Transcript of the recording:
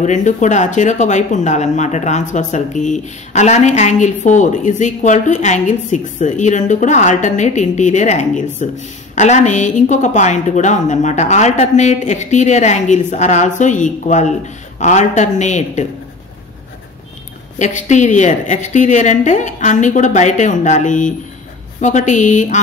రెండు కూడా చెరొక వైపు ఉండాలన్నమాట ట్రాన్స్వర్సల్కి. అలానే angle 4 is equal to angle 6, ఈ రెండు కూడా alternate interior angles. అలానే ఇంకొక పాయింట్ కూడా ఉందన్నమాట, alternate exterior angles are also equal. Alternate exterior, exterior అంటే అన్నీ కూడా బయటే ఉండాలి. ఒకటి.